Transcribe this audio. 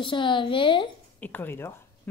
Savez. Et Corridor.